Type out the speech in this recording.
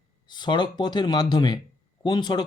সড়ক পথের মাধ্যমে কোন সড়ক?